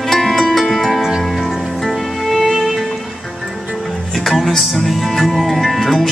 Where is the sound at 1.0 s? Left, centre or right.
Centre.